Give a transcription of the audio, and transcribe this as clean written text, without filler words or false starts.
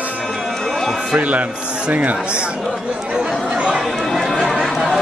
The freelance singers.